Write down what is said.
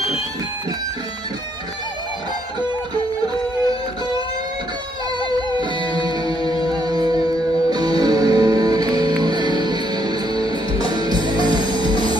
(no speech)